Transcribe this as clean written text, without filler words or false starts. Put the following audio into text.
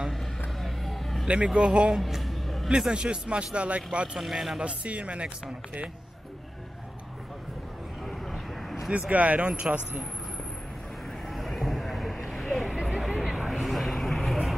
Let me go home. Please ensure you smash that like button, man, and I'll see you in my next one, okay? This guy, I don't trust him.